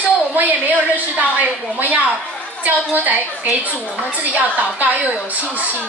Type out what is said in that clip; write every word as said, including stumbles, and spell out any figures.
时候我们也没有认识到，哎，我们要交托在给主，我们自己要祷告，又有信心。